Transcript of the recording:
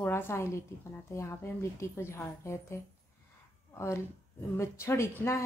थोड़ा सा ही लिट्टी बना था। यहाँ पे हम लिट्टी को झाड़ रहे थे और मच्छर इतना।